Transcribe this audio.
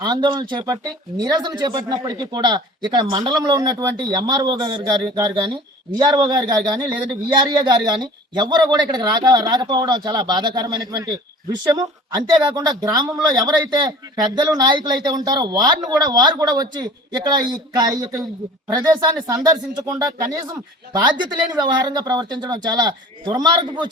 ఆందోళన చేపట్టి నిరసన చేపట్టినప్పటికీ కూడా ఇక్కడ మండలంలో ఉన్నటువంటి ఎంఆర్ఓ గారు కానీ, విఆర్ఓ గారు కానీ, లేదంటే విఆర్ఏ గారు కానీ ఎవరు కూడా ఇక్కడికి రాకపోవడం చాలా బాధాకరమైనటువంటి విషయము. అంతేకాకుండా గ్రామంలో ఎవరైతే పెద్దలు నాయకులు అయితే ఉంటారో వారు కూడా వచ్చి ఇక్కడ ఈ ప్రదేశాన్ని సందర్శించకుండా కనీసం బాధ్యత లేని వ్యవహారంగా ప్రవర్తించడం చాలా దుర్మార్గపు.